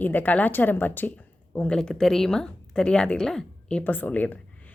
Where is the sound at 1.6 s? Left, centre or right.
Centre.